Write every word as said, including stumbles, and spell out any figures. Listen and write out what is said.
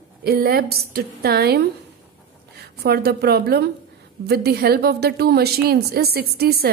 Elapsed time for the problem with the help of the two machines is sixty-seven.